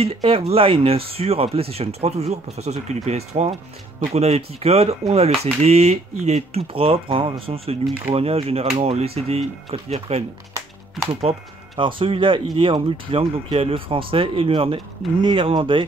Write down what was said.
Hardline sur PlayStation 3 toujours, parce que de toute façon c'est que du PS3. Hein. Donc on a les petits codes, on a le CD, il est tout propre, hein. De toute façon c'est du Micromania, généralement les CD quand ils les reprennent, ils sont propres. Alors celui-là il est en multilangue, donc il y a le français et le néerlandais.